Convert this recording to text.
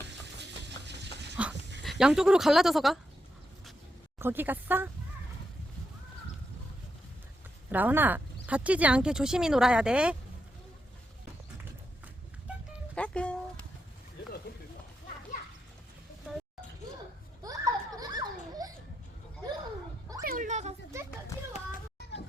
양쪽으로 갈라져서 가. 거기 갔어? 라온아, 다치지 않게 조심히 놀아야 돼. 까꿍. 올라갔을 때?